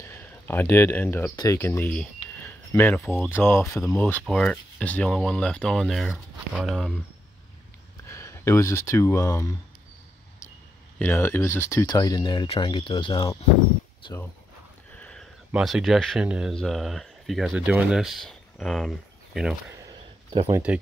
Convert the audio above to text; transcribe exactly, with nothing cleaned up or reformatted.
I did end up taking the manifolds off for the most part. It's the only one left on there, but um, it was just too, um, you know, it was just too tight in there to try and get those out. So my suggestion is, uh, if you guys are doing this, um, you know, definitely take